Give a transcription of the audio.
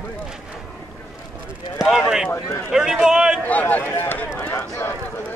Over him. 31.